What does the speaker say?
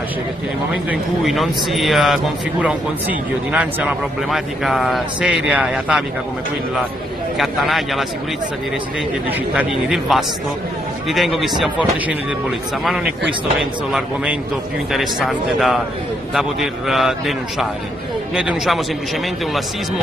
Perché nel momento in cui non si configura un consiglio dinanzi a una problematica seria e atavica come quella che attanaglia la sicurezza dei residenti e dei cittadini del Vasto, ritengo che sia un forte cenno di debolezza, ma non è questo, penso, l'argomento più interessante da poter denunciare. Noi denunciamo semplicemente un lassismo.